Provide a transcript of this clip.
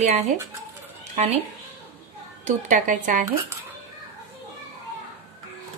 आहे आणि तूप टाकायचं आहे.